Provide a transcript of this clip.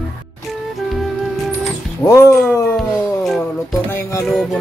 Oh, luto na yung adobo.